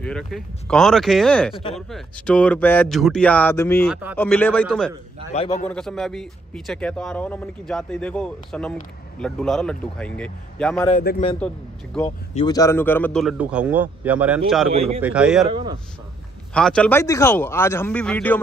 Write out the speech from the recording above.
ये रखे। कहाँ रखे हैं? स्टोर पे। स्टोर पे, झूठिया आदमी। और मिले भाई तुम्हें? भाई भगवान कसम मैं अभी पीछे कहता आ रहा हूँ ना, मन की जाते ही देखो सनम लड्डू ला रहा, लड्डू खाएंगे। या हमारे देख मैं तो झिग्गो यू बेचारा न्यू कह रहा मैं 2 लड्डू खाऊंगा, या हमारे यहाँ 4 गोलगप्पे खाए यार। हाँ चल भाई दिखाओ, आज हम भी वीडियो।